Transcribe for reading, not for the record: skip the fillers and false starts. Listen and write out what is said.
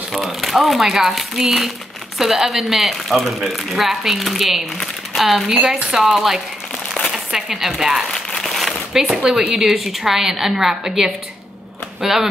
Fun. Oh my gosh, the oven mitt wrapping game. You guys saw like a second of that. Basically what you do is you try and unwrap a gift with oven